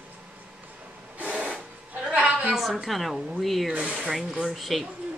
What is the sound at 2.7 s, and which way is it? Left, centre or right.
A woman's voice, centre.